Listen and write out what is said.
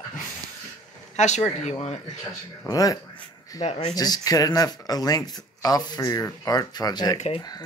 How short do you want it? What? About right here? Just cut enough a length off for your art project. Okay.